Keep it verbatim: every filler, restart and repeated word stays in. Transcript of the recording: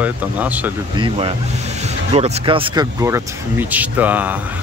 Это наша любимая. Город-сказка, город-мечта.